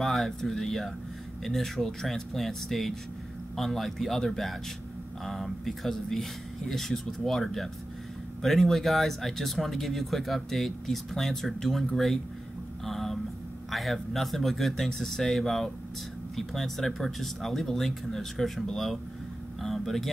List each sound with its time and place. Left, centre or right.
0.0 s speech: centre
12.8 s a sound: centre
13.7 s speech: centre
19.6 s vehicle: centre